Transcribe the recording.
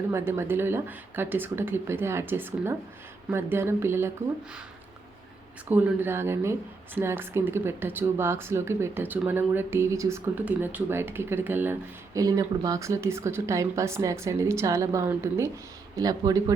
మధ్య మధ్యలో ఇలా కట్ చేసుకుంటూ క్లిప్ అయితే యాడ్ చేసుకున్నా. మధ్యాహ్నం పిల్లలకు స్కూల్ నుండి రాగానే స్నాక్స్ కిందకి పెట్టచ్చు, బాక్స్లోకి పెట్టచ్చు. మనం కూడా టీవీ చూసుకుంటూ తినచ్చు. బయటికి ఎక్కడికి వెళ్ళినప్పుడు బాక్స్లో తీసుకోవచ్చు. Time pass snacks అనేది చాలా బాగుంటుంది. ఇలా పొడి పొడి.